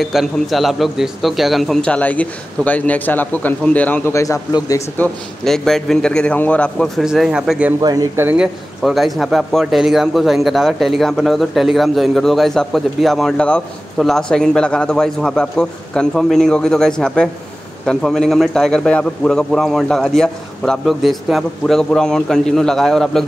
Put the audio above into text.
Confirm चाल आप लोग देख सकते हो क्या कंफर्म चाल आएगी। तो गाइस नेक्स्ट चाल आपको कंफर्म दे रहा हूँ। तो गाइस आप लोग देख सकते हो एक बैट विन करके दिखाऊंगा और आपको फिर से यहाँ पे गेम को एडिट करेंगे। और गाइस यहाँ पे आपको टेलीग्राम को ज्वाइन करना है, अगर टेलीग्राम पर ना हो तो टेलीग्राम ज्वाइन कर दो। गाइस आपको जब भी अमाउंट लगाओ तो लास्ट सेकंड पे लगाना, तो गाइस वहाँ पे आपको कंफर्म विनिंग होगी। तो गाइस यहाँ पे कंफर्म विनिंग हमने टाइगर पे यहाँ पे पूरा का पूरा अमाउंट लगा दिया और आप लोग देख सकते हो यहाँ पे पूरा का पूरा अमाउंट कंटिन्यू लगाया और आप लोग।